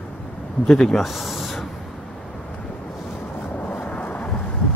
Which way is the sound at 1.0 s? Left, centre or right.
Centre.